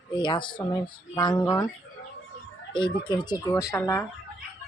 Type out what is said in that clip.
এই আশ্রমের প্রাঙ্গণ, এইদিকে হচ্ছে গোশালা।